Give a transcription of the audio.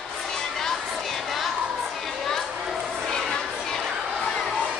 Stand up, stand up, stand up, stand up, stand up.